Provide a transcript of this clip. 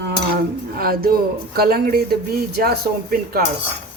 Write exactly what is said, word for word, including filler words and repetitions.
ಅದು ಕಲ್ಲಂಗಡಿದು ಬೀಜ, ಸೋಂಪಿನ ಕಾಳು.